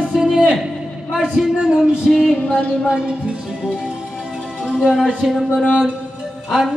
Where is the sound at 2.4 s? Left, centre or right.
Left.